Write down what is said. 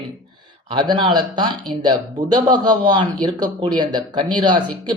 அதனால தான் இந்த புத பகவான் இருக்கக்கூடிய அந்த கன்னிராசிக்கு